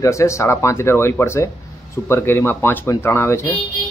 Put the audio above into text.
છે, 5.5 litre oil પડશે. Super કેરીમાં 5.3 આવે છે.